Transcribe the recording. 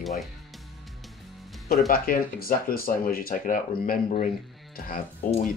Anyway, put it back in exactly the same way as you take it out, remembering to have all your